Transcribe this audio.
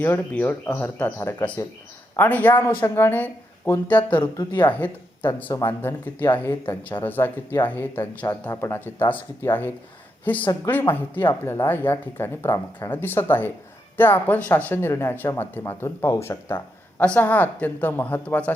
B.Ed अर्हताधारक असेल. आणि या अनुषंगाने कोणत्या तरतुदी आहेत, त्यांचं मानधन किती आहे, त्यांच्या रजा किती आहे, त्यांच्या अध्यापनाचे तास किती आहेत, ही सगळी माहिती आपल्याला या ठिकाणी प्रामुख्यानं दिसत आहे. त्या आपण शासन निर्णयाच्या माध्यमातून पाहू शकता. असा हा अत्यंत महत्त्वाचा.